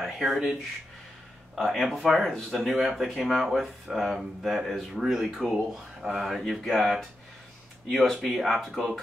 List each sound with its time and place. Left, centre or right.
0.0 s speech: centre